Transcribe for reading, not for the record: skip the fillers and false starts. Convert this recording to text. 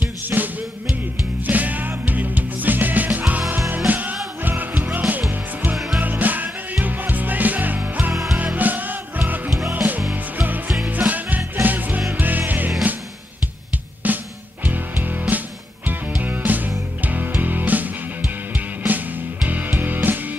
She was with me, yeah, me, singing I love rock and roll. So put another dime in the jukebox, baby. I love rock and roll. So come and take your time and dance with me.